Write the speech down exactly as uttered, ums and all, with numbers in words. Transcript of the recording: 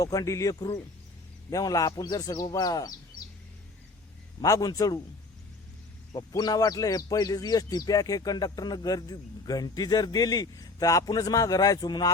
लोखंडी लेकरू. मी म्हणलं आपण जर सगळं बाबा मागून चढू. पण पुन्हा वाटलं हे पहिलेच S T pack हे, कंडक्टरनं गर्दी घंटी जर दिली तर आपणच मागं राहायचो म्हणून.